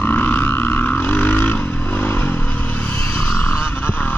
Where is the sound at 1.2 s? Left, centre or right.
Left.